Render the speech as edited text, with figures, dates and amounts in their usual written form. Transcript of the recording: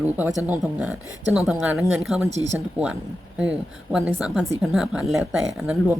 รู้ป่ะว่าฉันต้องทำงาน ฉันต้องทำงานแล้วเงินเข้าบัญชีฉันทุกวัน เออ วันหนึ่ง3,000 4,000 5,000แล้วแต่อันนั้นรวม